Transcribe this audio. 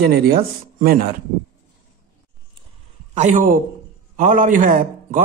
Generous manner. I hope all of you have got.